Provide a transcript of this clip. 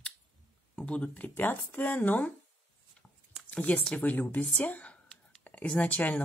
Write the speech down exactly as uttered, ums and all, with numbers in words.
Будут препятствия, но если вы любите, изначально.